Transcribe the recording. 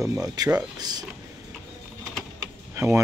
Some trucks. I want.